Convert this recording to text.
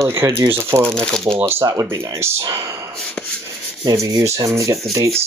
Really could use a foil Nicol Bolas. That would be nice. Maybe use him to get the dates.